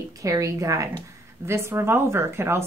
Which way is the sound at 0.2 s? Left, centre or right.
Right.